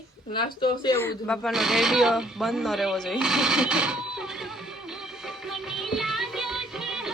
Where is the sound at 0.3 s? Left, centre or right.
Centre.